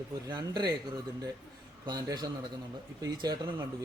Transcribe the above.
ഇപ്പോൾ 2.5 ഏക്കർ ഇതിന്റെ പ്ലാന്റേഷൻ നടക്കുന്നുണ്ട്. ഇപ്പോൾ ഈ ചേട്ടനും കണ്ടു.